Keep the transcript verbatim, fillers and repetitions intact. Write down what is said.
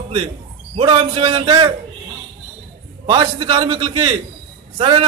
మూడవ అంశం ఏంటంటే పారిశుద్ధ్య కార్మికులకి సరైన